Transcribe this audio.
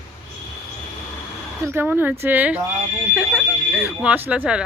কেমন হয়েছে? মশলা ছাড়া।